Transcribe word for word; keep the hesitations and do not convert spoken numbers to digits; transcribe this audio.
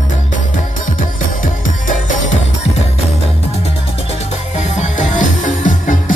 (no speech)